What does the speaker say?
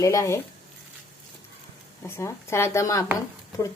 आहे असा. चला तर मग आपण पुढ.